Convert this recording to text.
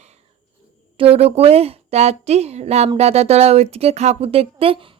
টোটো করে যাচ্ছি রামরাজাতলা ওইদিকে ঠাকুর দেখতে।